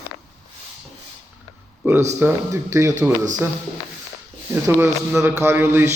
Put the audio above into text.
Burası da dipte yatak odası. Yatak odasında da karyola.